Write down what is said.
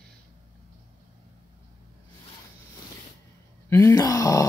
No.